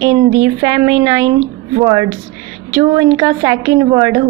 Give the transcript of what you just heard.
In the feminine words. जो इनका second word.